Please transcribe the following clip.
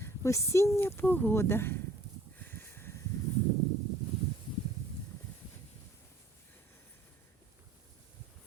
Осіння погода.